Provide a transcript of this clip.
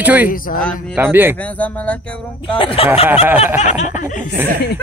Chuy. También. La defensa me la quebró un carro.